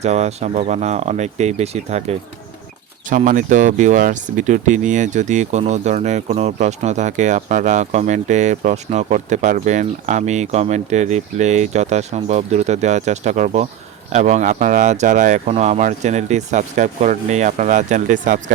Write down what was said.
যাওয়ার সম্ভাবনা অনেকটাই বেশি থাকে। সম্মানিত ভিউয়ার্স, ভিডিওটি নিয়ে যদি কোনো ধরনের কোনো প্রশ্ন থাকে আপনারা কমেন্টে প্রশ্ন করতে পারবেন। আমি কমেন্টে রিপ্লাই যথাসম্ভব দ্রুত দেওয়ার চেষ্টা করব। এবং আপনারা যারা এখনও আমার চ্যানেলটি সাবস্ক্রাইব করেননি, আপনারা চ্যানেলটি সাবস্ক্রাইব।